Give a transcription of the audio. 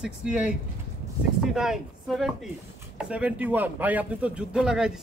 68, 69, 70, 71। ভাই, আপনি তো যুদ্ধ লাগাই।